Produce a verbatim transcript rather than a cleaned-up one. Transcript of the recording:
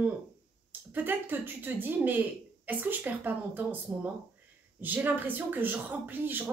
Peut-être que tu te dis, mais est-ce que je perds pas mon temps en ce moment? J'ai l'impression que je remplis, je